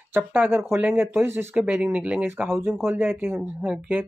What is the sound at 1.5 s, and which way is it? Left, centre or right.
Speech, centre.